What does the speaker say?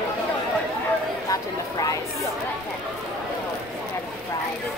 Not in the fries. Not in the fries.